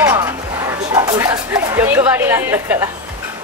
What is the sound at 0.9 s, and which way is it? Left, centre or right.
Dog, centre.